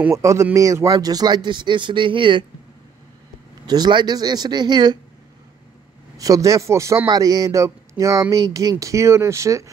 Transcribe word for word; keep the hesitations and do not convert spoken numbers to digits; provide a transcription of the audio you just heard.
With other men's wife, just like this incident here. Just like this incident here. So therefore, somebody end up, you know what I mean, getting killed and shit.